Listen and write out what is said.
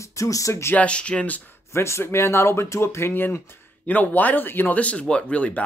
to suggestions. Vince McMahon not open to opinion. You know, why do they, you know, this is what really